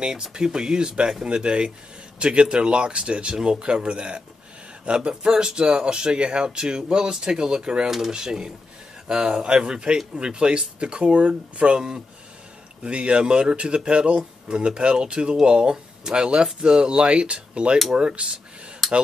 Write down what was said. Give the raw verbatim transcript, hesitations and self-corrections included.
Techniques people used back in the day to get their lockstitch, and we'll cover that. Uh, but first, uh, I'll show you how to, well, let's take a look around the machine. Uh, I've repa replaced the cord from the uh, motor to the pedal and the pedal to the wall. I left the light, the light works. I